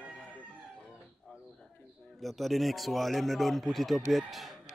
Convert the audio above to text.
That are the next wall. Them not done put it up yet.